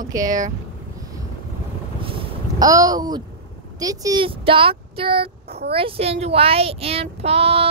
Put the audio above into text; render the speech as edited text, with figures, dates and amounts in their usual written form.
Care. Oh, this is Dr. Christen White and Paul.